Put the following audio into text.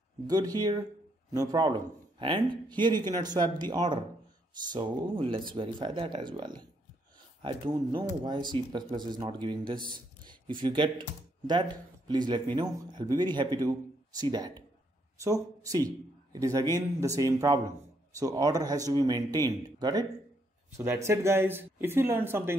good here, no problem. And here you cannot swap the order. So let's verify that as well. I don't know why C++ is not giving this. If you get that, please let me know. I'll be very happy to see that. So see, it is again the same problem. So order has to be maintained. Got it? So that's it guys. If you learned something